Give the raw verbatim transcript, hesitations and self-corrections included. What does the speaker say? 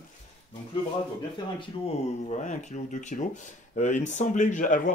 Donc le bras doit bien faire un kilo, ouais, un kilo ou deux kilos. Euh, il me semblait que avoir